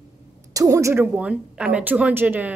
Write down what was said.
201. I meant 200.